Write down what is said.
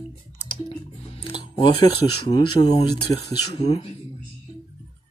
On va faire ses cheveux, j'avais envie de faire ses cheveux.